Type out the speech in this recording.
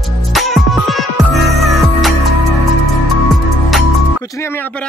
कुछ नहीं, हम यहाँ पर।